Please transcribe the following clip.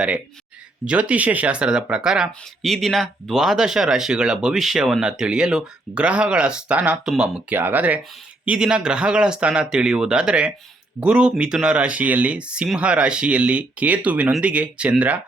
ಜ್ಯೋತಿಷ್ಯ ಶಾಸ್ತ್ರದ ಪ್ರಕಾರ ಈ ದಿನ ದ್ವಾದಶ ರಾಶಿಗಳ ಭವಿಷ್ಯವನ್ನು ತಿಳಿಯಲು ಗ್ರಹಗಳ ಸ್ಥಾನ ತುಂಬ ಮುಖ್ಯ. ಹಾಗಾದರೆ ಈ ದಿನ ಗ್ರಹಗಳ ಸ್ಥಾನ ತಿಳಿಯುವುದಾದರೆ, ಗುರು ಮಿಥುನ ರಾಶಿಯಲ್ಲಿ, ಸಿಂಹ ರಾಶಿಯಲ್ಲಿ ಕೇತುವಿನೊಂದಿಗೆ ಚಂದ್ರ.